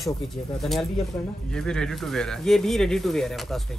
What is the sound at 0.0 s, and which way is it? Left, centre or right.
Speech, centre.